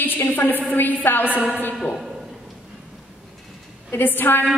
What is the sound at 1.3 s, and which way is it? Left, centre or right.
Speech, right.